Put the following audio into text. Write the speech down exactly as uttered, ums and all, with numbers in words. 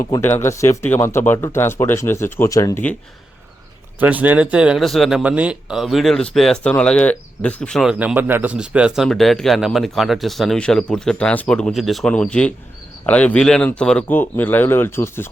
అనుకుంటే కనుక సేఫ్టీగా మనతో పాటు ట్రాన్స్పోర్టేషన్ చేసి తెచ్చుకోవచ్చు ఇంటికి. ఫ్రెండ్స్, నేనైతే వెంకటేశ్వర గారి నెంబర్ని ఆ, వీడియోలో డిస్ప్లే చేస్తాను. అలాగే డిస్క్రిప్షన్ వాళ్ళకి నెంబర్ని, అడ్రస్ డిస్ప్లే చేస్తాను. మీరు డైరెక్ట్గా ఆ నెంబర్ని కాంటాక్ట్ చేస్తాను. అన్ని విషయాలు పూర్తిగా ట్రాన్స్పోర్ట్ గురించి, డిస్కౌంట్ గురించి, అలాగే వీలైనంత వరకు మీరు లైవ్లో వెళ్ళి చూసి తీసుకో.